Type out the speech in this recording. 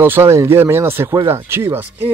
Lo saben, el día de mañana se juega Chivas.